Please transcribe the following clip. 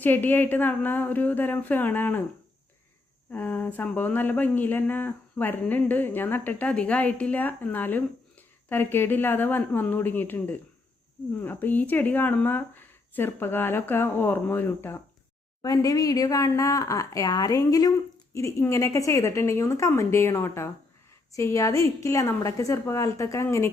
ചെടിയായിട്ട് നടന്ന ഒരു തരം ഫേണാണ്. സംഭവം നല്ല ഭംഗിയിൽ തന്നെ വരുന്നുണ്ട്. ഞാൻ നട്ടിട്ട് അധികമായിട്ടില്ല, എന്നാലും തരക്കേടില്ലാതെ വന്നു തുടങ്ങിയിട്ടുണ്ട്. അപ്പോൾ ഈ ചെടി കാണുമ്പോൾ ചെറുപ്പകാലമൊക്കെ ഓർമ്മ വരും കേട്ടോ. അപ്പോൾ എന്റെ വീഡിയോ കാണുന്ന ആരെങ്കിലും ഇത് ഇങ്ങനെയൊക്കെ ചെയ്തിട്ടുണ്ടെങ്കിൽ ഒന്ന് കമൻറ്റ് ചെയ്യണം കേട്ടോ. ചെയ്യാതിരിക്കില്ല, നമ്മുടെയൊക്കെ ചെറുപ്പകാലത്തൊക്കെ അങ്ങനെ.